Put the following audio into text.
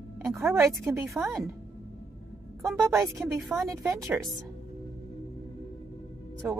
And car rides can be fun. Going bye-byes can be fun adventures. So